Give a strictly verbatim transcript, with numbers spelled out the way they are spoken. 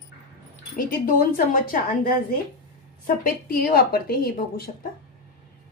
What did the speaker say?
मी ते दोन चम्मचच्या अंदाजे सफेद तीळ वापरते, हे बघू शकता.